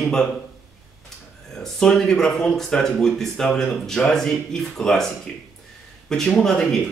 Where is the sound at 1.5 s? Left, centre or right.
Centre.